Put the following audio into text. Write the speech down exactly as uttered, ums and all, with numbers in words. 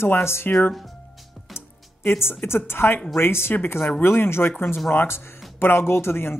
To last here, it's, it's a tight race here because I really enjoy Crimson Rocks, but I'll go to the